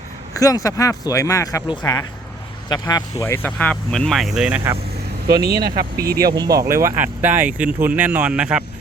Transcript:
เครื่องสภาพสวยมากครับลูกค้า สภาพสวยสภาพเหมือนใหม่เลยนะครับ ตัวนี้นะครับปีเดียวผมบอกเลยว่าอัดได้คืนทุนแน่นอนนะครับ